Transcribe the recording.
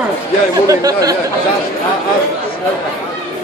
Yeah, it won't even know, yeah, because